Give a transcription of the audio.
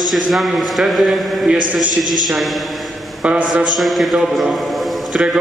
Z nami wtedy i jesteście dzisiaj oraz za wszelkie dobro, którego